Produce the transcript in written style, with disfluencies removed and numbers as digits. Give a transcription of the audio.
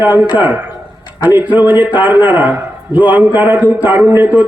अहंकार आणि त्र म्हणजे तारणारा. जो अहंकारातून तारून नेतो.